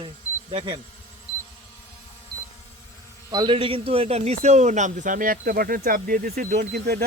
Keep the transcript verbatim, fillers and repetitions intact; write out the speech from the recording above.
দেখেন, অলরেডি কিন্তু এটা নিচেও নামতেছে। আমি একটা বাটনে চাপ দিয়ে দিছি, ড্রোন কিন্তু এটা।